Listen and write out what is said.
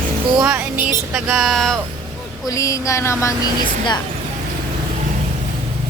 Kuha ni sa taga Ulingan na mangingisda.